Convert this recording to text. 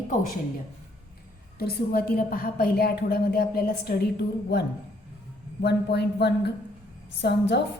कौशल्य. तर सुरुवातीला पहा, पहिल्या आठवड्यामध्ये आपल्याला study tour 1, 1.1 songs of.